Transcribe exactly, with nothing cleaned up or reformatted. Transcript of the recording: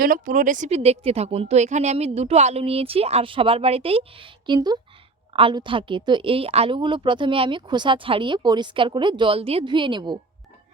জন্য পুরো রেসিপি দেখতে থাকুন। তো এখানে আমি দুটো আলু নিয়েছি, আর সবার বাড়িতেই কিন্তু আলু থাকে। তো এই আলুগুলো প্রথমে আমি খোসা ছাড়িয়ে পরিষ্কার করে জল দিয়ে ধুয়ে নেব।